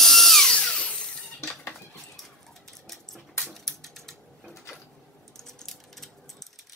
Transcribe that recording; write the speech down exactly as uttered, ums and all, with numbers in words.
(no speech)